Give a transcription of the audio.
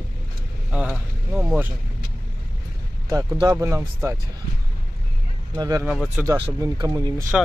Ага, ну можем. Так, куда бы нам встать? Наверное, вот сюда, чтобы мы никому не мешали.